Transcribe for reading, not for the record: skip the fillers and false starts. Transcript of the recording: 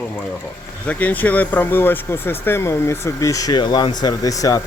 Його. Закінчили промивочку системи у Mitsubishi Lancer 10.